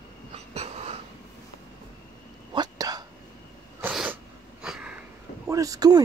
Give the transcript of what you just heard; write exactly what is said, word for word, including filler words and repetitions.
What the? What is going